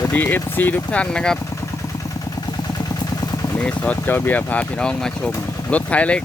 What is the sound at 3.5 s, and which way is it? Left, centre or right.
Speech, left.